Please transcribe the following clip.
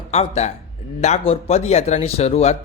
આવતા ડાકોર પદયાત્રાની શરૂઆત.